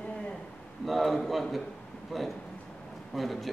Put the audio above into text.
No, look, it won't, the plant won't object.